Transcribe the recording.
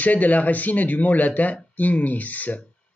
C'est de la racine du mot latin ignis.